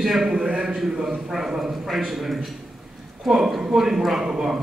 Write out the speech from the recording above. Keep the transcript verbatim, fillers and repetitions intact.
Example of their attitude about the, about the price of energy. Quote, I'm quoting Barack Obama.